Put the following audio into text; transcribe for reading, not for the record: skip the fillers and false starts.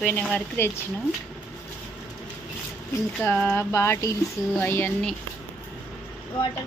అయిపోయిన వరకు తెచ్చినాం. ఇంకా బాటిల్స్ అవన్నీ. వాటర్.